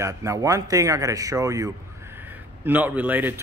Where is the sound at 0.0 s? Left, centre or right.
Centre.